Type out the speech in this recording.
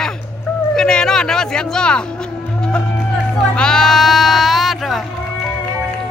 คือแน่นอนนะว่าเสียงซ้อ ปาด